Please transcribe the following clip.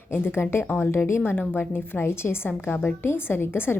ఎందుకంటే ఆల్రెడీ మనం వాటిని ఫ్రై చేసాం కాబట్టి సరిగ్గా.